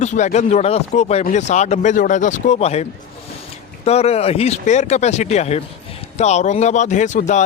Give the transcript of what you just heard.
Wagon जोडायचा scope आहे, म्हणजे 6 डबे जोडायचा स्कोप आहे. तर ही स्पेअर कपॅसिटी आहे. तर औरंगाबाद हे सुद्धा.